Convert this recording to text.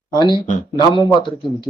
आणि नाममात्र किमती.